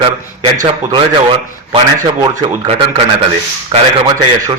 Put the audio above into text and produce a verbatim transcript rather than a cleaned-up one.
यांच्या पुतळ्याजवळ पाण्याच्या बोरचे उद्घाटन करण्यात आले. कार्यक्रमाच्या यशस्वी.